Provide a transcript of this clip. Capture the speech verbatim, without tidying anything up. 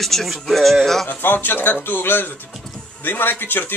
Въобще. Да. А това момчета, както го гледаш, да ти... Да има някакви черти.